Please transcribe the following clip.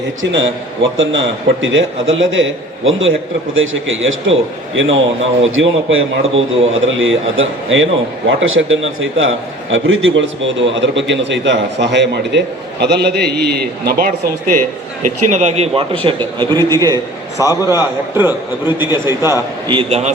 ಹೆಚ್ಚಿನ ಒತ್ತನ್ನು ಕೊಟ್ಟಿದೆ. ಅದಲ್ಲದೆ 1 ಹೆಕ್ಟರ್ ಪ್ರದೇಶಕ್ಕೆ ಎಷ್ಟು ಏನೋ ನಾವು ಜೀವನೋಪಾಯ ಮಾಡಬಹುದು, ಅದರಲ್ಲಿ ಏನು ವಾಟರ್ ಶೆಡ್ಡನ್ನು ಸಹಿತ ಅಭಿವೃದ್ಧಿಗೊಳಿಸಬಹುದು, ಅದರ ಬಗ್ಗೆಯೂ ಸಹಿತ ಸಹಾಯ ಮಾಡಿದೆ. ಅದಲ್ಲದೆ ಈ ನಬಾರ್ಡ್ ಸಂಸ್ಥೆ ಹೆಚ್ಚಿನದಾಗಿ ವಾಟರ್ ಶೆಡ್ ಅಭಿವೃದ್ಧಿಗೆ 1000 ಹೆಕ್ಟರ್ ಅಭಿವೃದ್ಧಿಗೆ ಸಹಿತ ಈ ಧನ.